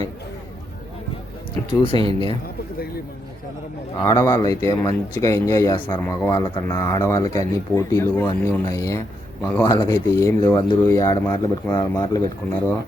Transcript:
చూసేయండి. ఆడవాళ్ళు అయితే మంచిగా ఎంజాయ్ చేస్తారు మగవాళ్ళ కన్నా. ఆడవాళ్ళకి అన్ని పోటీలు అన్నీ ఉన్నాయి, మగవాళ్ళకైతే ఏం లేవు. అందరూ ఆడ మాటలు పెట్టుకున్నారు, మాటలు పెట్టుకున్నారు.